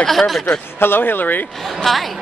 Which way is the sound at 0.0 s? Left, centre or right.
Centre.